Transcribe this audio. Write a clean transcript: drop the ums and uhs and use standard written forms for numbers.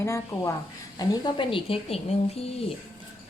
น่ากลัว อันนี้ก็เป็นอีกเทคนิคนึงที่